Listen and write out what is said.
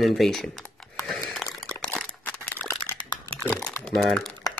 Invasion. Come on.